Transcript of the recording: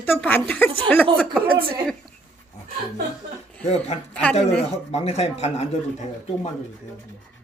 또 반딱 잘라서 그러네. 아, 그러네. 그반 안 잘라도 막내 사임 반 안 줘도 돼요. 조금만 줘도 돼요.